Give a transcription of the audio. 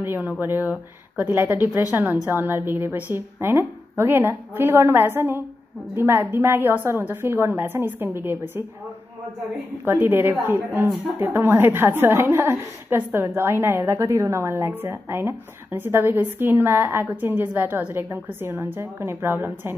हुनु पर्यो। कतिलाई त डिप्रेसन हुन्छ अनुहार बिग्रेपछि, होइन? हो कि होइन? फिल गर्नुभएको छ नि, दिमागी असर हुन्छ, फिल गर्नुभएको छ नि स्किन बिग्रेपछि कति धेरै फिल, त्यो त मलाई थाहा छ होइन, कस्तो हुन्छ, ऐना हेर्दा कति रुन मन लाग्छ होइन। भनेपछि तपाईँको स्किनमा आएको चेन्जेसबाट हजुर एकदम खुसी हुनुहुन्छ, कुनै प्रब्लम छैन।